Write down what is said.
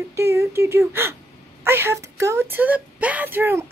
Do, do, do. I have to go to the bathroom.